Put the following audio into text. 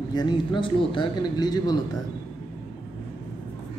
यानी इतना स्लो होता है कि नेग्लिजिबल होता है।